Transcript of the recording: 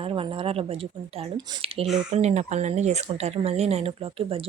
1 hour అలా బజ్జుకుంటాడు. ఈ లోపల నేను నా పనులన్నీ చేసుకుంటాను. మళ్ళీ 9 o'clockకి బజ్జు.